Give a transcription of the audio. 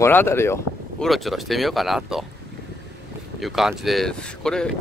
この辺りをうろちょろしてみようかなという感じです。これ。